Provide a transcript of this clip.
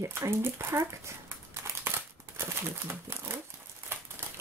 Hier eingepackt. Packe ich jetzt mal hier aus.